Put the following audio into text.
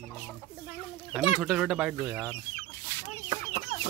हमें छोटे छोटे बाइट दो यार।